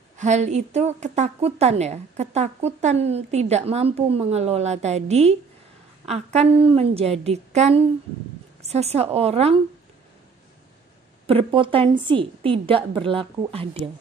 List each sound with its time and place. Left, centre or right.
0.2 s a woman's voice: right
11.2 s a woman's voice: right